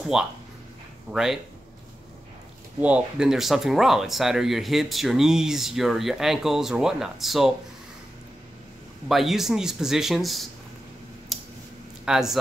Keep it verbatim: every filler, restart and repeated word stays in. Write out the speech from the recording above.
Squat, right? Well, then there's something wrong. It's either your hips, your knees, your, your ankles, or whatnot. So by using these positions as